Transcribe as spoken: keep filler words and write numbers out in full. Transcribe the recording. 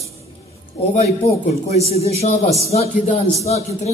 Ovaj pokol koji se dešava svaki dan, svaki trenutak.